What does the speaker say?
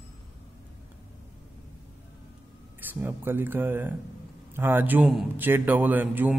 इसमें आपका लिखा है, हाँ, zoom, ZOOM, zoom.